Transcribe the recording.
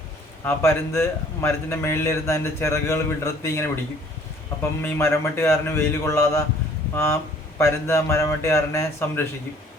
ആ പരുന്ത് മരത്തിന്റെ മേളിലിരുന്ന് അതിന്റെ ചിറകുകൾ വിടർത്തി ഇങ്ങനെ പിടിക്കും. അപ്പം ഈ മരം വെട്ടുകാരന് വെയിൽ കൊള്ളാതെ ആ പരുന്ത് ആ മരം വെട്ടുകാരനെ സംരക്ഷിക്കും.